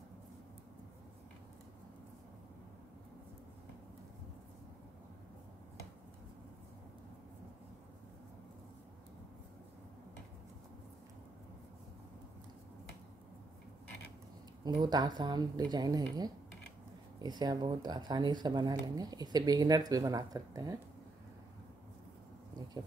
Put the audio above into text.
बहुत आसान डिज़ाइन है ये, इसे आप बहुत आसानी से बना लेंगे। इसे बिगिनर्स भी बना सकते हैं। देखिए।